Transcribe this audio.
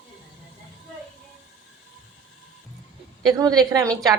দেখুন বন্ধুরা, এখানে আমি 4